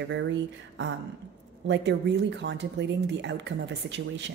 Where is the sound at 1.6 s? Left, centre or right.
Right.